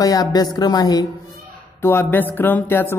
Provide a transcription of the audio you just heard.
काही अभ्यासक्रम आहे तो अभ्यासक्रम त्याच.